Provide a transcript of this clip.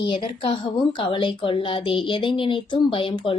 எதற்காகவும் கவலை கொள்ளாதே. எதை நினைத்தும் பயம் கொள்ளாதே.